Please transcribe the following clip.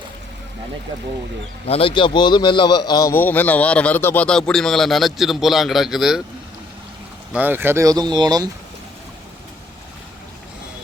நினைக்க போகுது. நினைக்க போது மெல்ல ஓ மெல்ல வார வரத்தை பார்த்தா இப்படி இவங்களை நினைச்சிடும் போலாம் கிடக்குது. நான் கரை ஒதுங்கோணும்.